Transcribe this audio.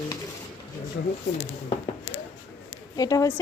এটা হচ্ছে।